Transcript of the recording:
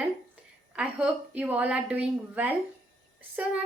I hope you all are doing well. So.